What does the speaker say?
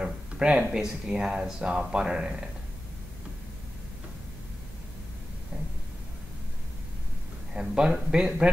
Bread basically has butter in it. Okay. And bread